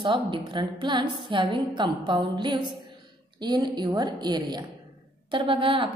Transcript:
Of different plants having compound leaves in your area. तर बघा.